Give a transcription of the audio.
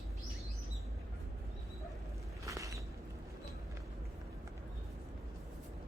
(no speech)